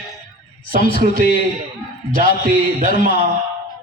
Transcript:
ಸಂಸ್ಕೃತಿ, ಜಾತಿ, ಧರ್ಮ.